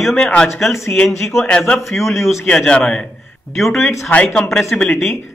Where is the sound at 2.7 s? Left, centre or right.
Centre.